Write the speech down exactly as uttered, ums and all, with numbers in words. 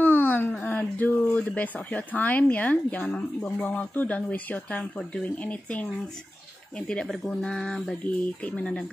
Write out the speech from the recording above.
Uh, do the best of your time ya. Jangan buang-buang waktu, don't waste your time for doing anything yang tidak berguna bagi keimanan dan.